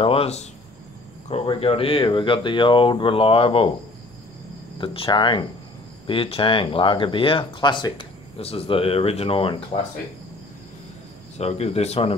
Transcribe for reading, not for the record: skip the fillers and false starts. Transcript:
Fellas, what we got here? We got the old reliable, the Chang, Beer Chang, Lager beer, classic. This is the original and classic. So I'll give this one a